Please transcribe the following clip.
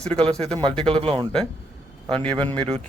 Colours అయితే multi కలర్లో ఉంటాయి. అండ్ ఈవెన్ మీరు